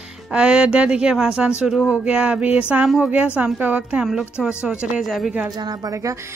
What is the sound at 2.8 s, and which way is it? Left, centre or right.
Speech, centre.